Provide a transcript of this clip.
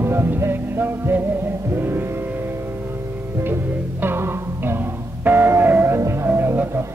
Take no dead. Every time you look up.